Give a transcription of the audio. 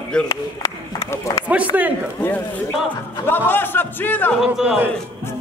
Смачненько! Давай, Шапчина!